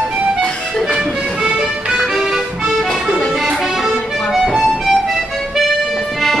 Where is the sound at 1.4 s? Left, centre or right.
Centre.